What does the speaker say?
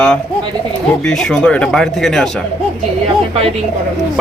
বাইরে থেকে। খুবই সুন্দর, এটা বাইরে থেকে নিয়ে আসা। জি, আপনার পায়ে রিং করানো।